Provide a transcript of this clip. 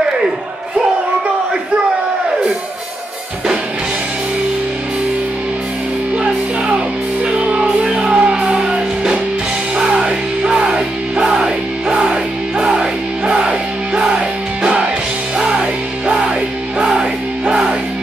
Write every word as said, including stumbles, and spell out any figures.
For my friends! Let's go! Sing along with us! Hey! Hey! Hey! Hey! Hey! Hey! Hey! Hey! Hey! Hey! Hey!